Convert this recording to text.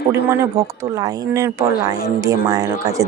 পরিমাণে ভক্ত লাইনের পর লাইন দিয়ে মায়ের কাছে।